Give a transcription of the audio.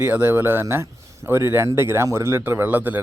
അതേപോലെ തന്നെ ഒരു 2 ഗ്രാം 1 ലിറ്റർ വെള്ളത്തിൽ.